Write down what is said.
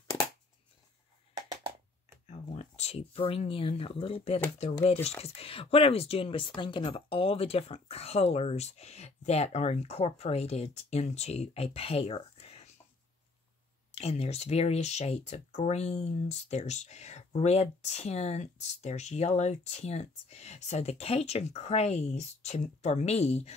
I want to bring in a little bit of the reddish, because what I was doing was thinking of all the different colors that are incorporated into a pear. And there's various shades of greens, there's red tints, there's yellow tints. So the Cajun Craze, for me,